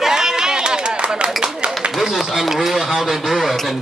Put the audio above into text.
This is unreal how they do it. And